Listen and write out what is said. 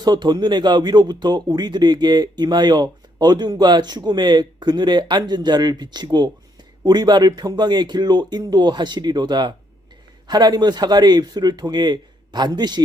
돋는 해가 위로부터 우리들에게 임하여 어둠과 죽음의 그늘에 앉은 자를 비치고 우리 발을 평강의 길로 인도하시리로다. 하나님은 사가랴의 입술을 통해 반드시